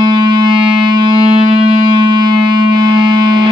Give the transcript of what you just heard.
(no speech)